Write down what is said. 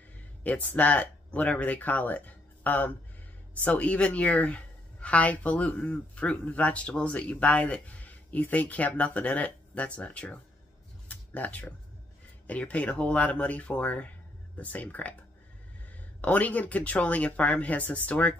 It's not whatever they call it. So even your highfalutin fruit and vegetables that you buy that you think have nothing in it, that's not true. Not true. And you're paying a whole lot of money for the same crap. Owning and controlling a farm has historically